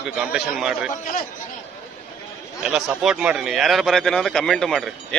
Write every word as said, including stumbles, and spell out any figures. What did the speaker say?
Competition ಮಾಡ್ರಿ, ಎಲ್ಲ support ಮಾಡ್ರಿ. ನೀವು ಯಾರ್ಯಾರು ಬರೈತೆ ಅನ್ನೋದು ಕಮೆಂಟ್ ಮಾಡ್ರಿ.